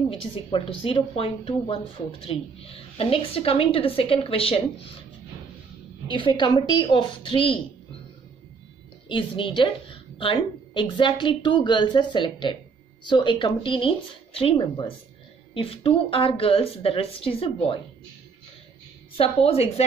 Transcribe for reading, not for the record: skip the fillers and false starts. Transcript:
Which is equal to 0.2143. And next, coming to the second question, if a committee of 3 is needed and exactly 2 girls are selected, so a committee needs 3 members. If 2 are girls, the rest is a boy. Suppose exactly